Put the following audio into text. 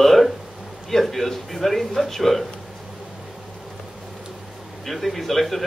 Third, he appears to be very mature. Do you think we selected him?